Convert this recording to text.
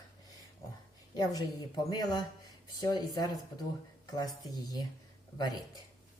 О, я вже її помила, все, і зараз буду класти її варити.